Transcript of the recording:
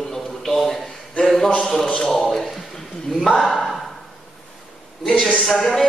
Plutone, del nostro Sole, ma necessariamente.